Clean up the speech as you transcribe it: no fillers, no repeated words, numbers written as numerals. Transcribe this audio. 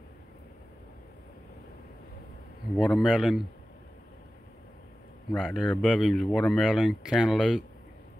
Watermelon. Right there above him is watermelon, cantaloupe.